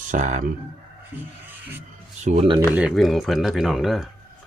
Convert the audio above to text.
3 0อันนี้เลขวิ่งของเพิ่นนะพี่น้องเด้อ